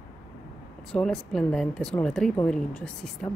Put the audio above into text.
Sole splendente, sono le 3 di pomeriggio e si sta